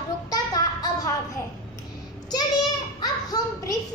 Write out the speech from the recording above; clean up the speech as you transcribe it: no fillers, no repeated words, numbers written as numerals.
जागरूकता का अभाव है। चलिए अब हम ब्रीफली।